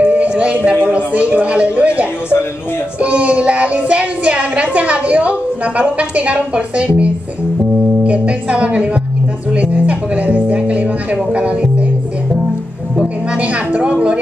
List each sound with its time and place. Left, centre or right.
0.0 s music: right
0.8 s a sound: right
3.0 s a child's voice: right
12.9 s speech: right